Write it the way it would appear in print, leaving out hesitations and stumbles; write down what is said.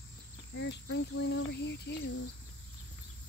They're sprinkling over here too.